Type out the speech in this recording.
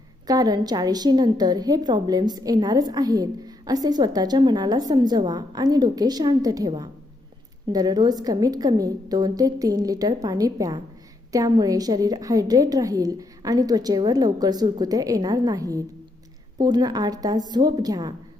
कारण 40शीनंतर हे प्रॉब्लेम्स येणारच आहेत असे स्वतःच्या मनाला समजवा आणि डोके शांत ठेवा. दररोज कमीत कमी 2 ते 3 लिटर पाणी प्या. त्यामुळे शरीर हायड्रेट राहील आणि त्वचेवर लवकर सुरकुत्या येणार नाहीत. पूर्ण 8 तास झोप घ्या.